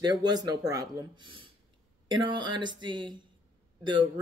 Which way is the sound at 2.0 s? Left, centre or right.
Right.